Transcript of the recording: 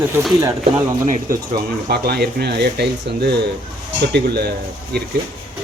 இந்த தொட்டியில் அடுத்த நாள் வந்தோன்னே எடுத்து வச்சுருவாங்க. நீங்கள் பார்க்கலாம், ஏற்கனவே நிறைய டைல்ஸ் வந்து தொட்டிக்குள்ளே இருக்குது.